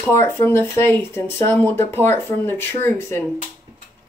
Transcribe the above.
Depart from the faith, and some will depart from the truth, and